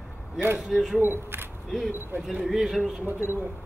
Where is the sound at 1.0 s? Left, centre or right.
Right.